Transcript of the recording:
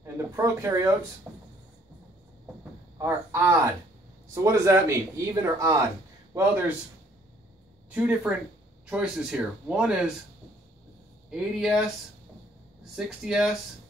And the prokaryotes are odd. So what does that mean? Even or odd? Well, there's two different choices here. One is 80S, 60S.